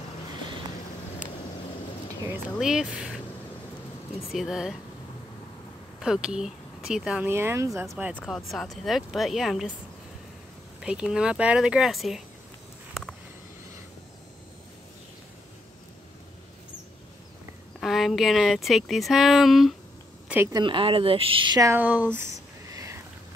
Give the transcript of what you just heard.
Here's a leaf. You can see the pokey teeth on the ends. That's why it's called sawtooth oak. But yeah, I'm just picking them up out of the grass here. I'm gonna take these home, take them out of the shells.